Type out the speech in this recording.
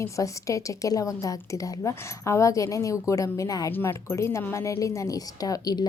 ನೀವು ಫಸ್ಟೇ ಚಕ್ಕೆ ಲವಂಗ ಹಾಕ್ತೀರ ಅಲ್ವಾ, ಆವಾಗೇ ನೀವು ಗೋಡಂಬಿನ ಆ್ಯಡ್ ಮಾಡ್ಕೊಳ್ಳಿ. ನಮ್ಮ ಮನೇಲಿ ನಾನು ಇಷ್ಟ ಇಲ್ಲ.